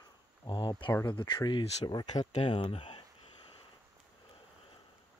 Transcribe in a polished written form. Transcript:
All part of the trees that were cut down.